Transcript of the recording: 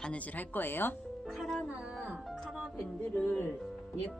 바느질 할 거예요. 카라나 카라 밴드를.